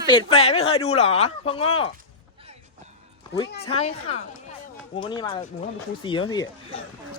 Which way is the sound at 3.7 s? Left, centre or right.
Centre.